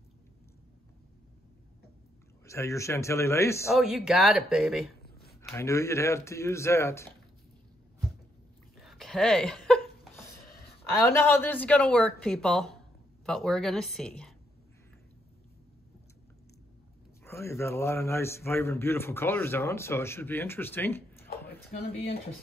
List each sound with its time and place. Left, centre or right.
2.4 s a man's voice: centre
3.7 s speech: centre
5.0 s a sound: left
5.5 s a man's voice: centre
8.7 s a sound: centre
11.1 s speech: centre
17.2 s a man's voice: centre